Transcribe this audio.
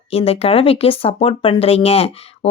இந்த கிழவிக்கு சப்போர்ட் பண்ணுறீங்க.